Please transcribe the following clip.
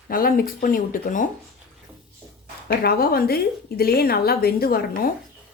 நல்லா மிக்ஸ் பண்ணி விட்டுக்கணும். இப்போ ரவை வந்து இதுலேயே நல்லா வெந்து வரணும்.